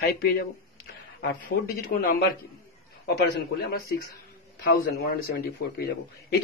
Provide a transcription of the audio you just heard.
5 পেয়ে যাবো। আর 4 ডিজিট কোনো নাম্বারকে অপারেশন করলে আমরা 6174 পেয়ে যাবো। এই।